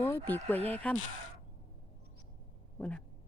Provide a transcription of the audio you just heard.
ย ปีกล้วยยายคำ พู้นน่ะ